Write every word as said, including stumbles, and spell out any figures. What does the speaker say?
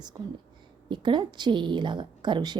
వేసుకోండి. ఇక్కడ చెయ్యి ఇలాగా కరువు షేప్.